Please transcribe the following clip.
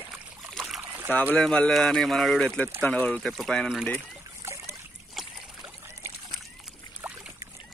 చేపలేదు మళ్ళీ అని మనోడు ఎట్లా ఎత్తుతాడు వాళ్ళు తెప్ప పైన నుండి.